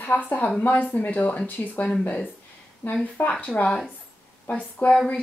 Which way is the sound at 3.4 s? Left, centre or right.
Left.